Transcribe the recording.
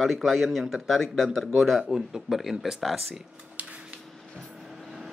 Klien yang tertarik dan tergoda untuk berinvestasi.